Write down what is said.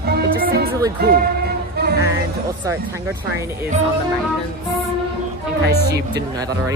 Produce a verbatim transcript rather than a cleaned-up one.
It just seems really cool. And also, TangoTrain is on the maintenance, in case you didn't know that already.